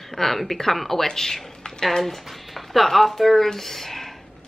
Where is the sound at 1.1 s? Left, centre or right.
Centre.